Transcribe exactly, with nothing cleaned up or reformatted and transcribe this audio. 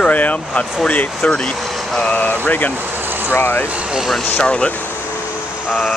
Here I am on forty-eight thirty uh, Reagan Drive over in Charlotte. Uh,